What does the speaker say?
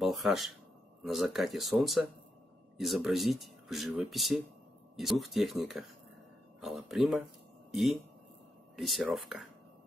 Балхаш на закате солнца изобразить в живописи и двух техниках – аллаприма и лессировка.